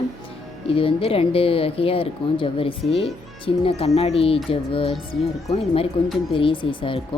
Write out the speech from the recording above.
இது வந்து ரெண்டு வகையாக இருக்கும் ஜவ்வரிசி. சின்ன கண்ணாடி ஜவ்வரிசியும் இருக்கும், இது மாதிரி கொஞ்சம் பெரிய சைஸாக இருக்கும்.